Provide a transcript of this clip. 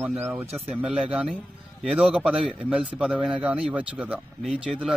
వచ్చేసి ఎమ్మెల్యే కానీ ఏదో ఒక పదవి, ఎమ్మెల్సీ పదవి అయినా కానీ ఇవ్వచ్చు కదా. నీ చేతిలో.